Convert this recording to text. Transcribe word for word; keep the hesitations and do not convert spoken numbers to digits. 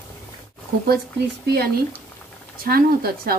खूपच क्रिस्पी आणि छान होतात.